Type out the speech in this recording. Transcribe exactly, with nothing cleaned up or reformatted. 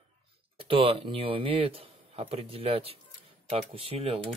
Кто не умеет определять так усилие, лучше.